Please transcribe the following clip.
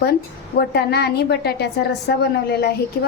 पण वटाणा आणि बटाट्याचा रस्सा बनवलेला आहे किंवा.